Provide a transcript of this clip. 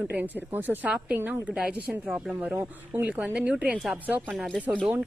Nutrients இருக்கும். So சாப்பிட்டீங்கன்னா உங்களுக்கு டைஜஷன் ப்ராப்ளம் வரும், உங்களுக்கு வந்து நியூட்ரியன்ஸ் அப்சர்வ் பண்ணாது. So don't.